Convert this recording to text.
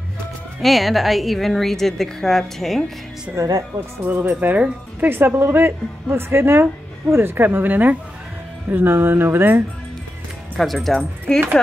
And I even redid the crab tank so that it looks a little bit better. Fixed up a little bit. Looks good now. Oh, there's a crab moving in there. There's another one over there. Crabs are dumb. Pizza.